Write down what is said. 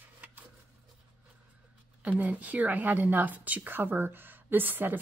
And then here I had enough to cover this set of